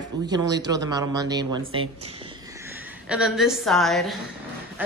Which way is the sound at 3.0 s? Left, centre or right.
Centre.